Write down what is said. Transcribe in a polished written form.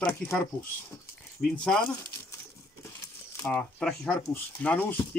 Trachycarpus vincan a Trachycarpus nanus.